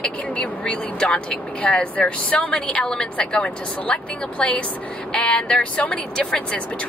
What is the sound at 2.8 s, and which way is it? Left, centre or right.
Speech, left.